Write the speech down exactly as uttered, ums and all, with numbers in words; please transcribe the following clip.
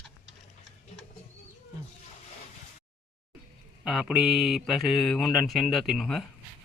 આપણી પાસે હોન્ડાની સેન્દાતીનું હે.